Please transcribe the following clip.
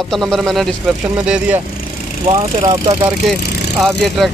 राब्ता नंबर मैंने डिस्क्रिप्शन में दे दिया, वहाँ से राब्ता करके आप ये ट्रैक्टर।